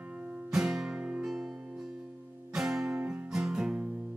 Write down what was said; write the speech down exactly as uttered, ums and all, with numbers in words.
(no speech)